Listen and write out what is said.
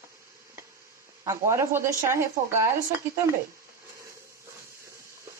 Agora eu vou deixar refogar isso aqui também.